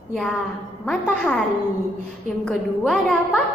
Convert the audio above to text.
Ya, matahari. Yang kedua ada apa?